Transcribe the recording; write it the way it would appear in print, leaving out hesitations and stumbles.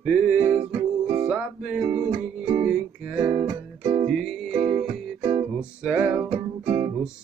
Mesmo sabendo ninguém quer ir no céu, no.